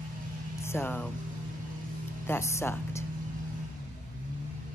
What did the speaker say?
So that sucked.